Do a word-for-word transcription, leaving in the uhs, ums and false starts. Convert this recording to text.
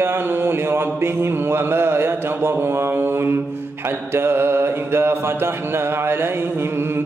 لربهم وما يتضرعون حتى إذا فتحنا عليهم.